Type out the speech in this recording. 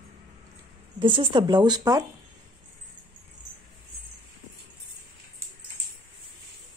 This is the blouse part.